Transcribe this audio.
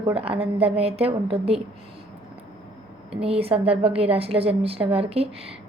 కూడా ఆనందమైతే ఉంటుంది. ఈ సందర్భంగా ఈ రాశిలో జన్మించిన వారికి.